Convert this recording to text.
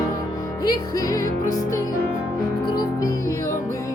Гріхи простив, в крові омив.